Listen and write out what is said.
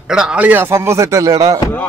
എടാ അളിയാ, സംഭവം സെറ്റ് അല്ലേ എടാ?